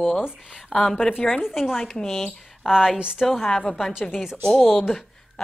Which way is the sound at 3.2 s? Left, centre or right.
Centre.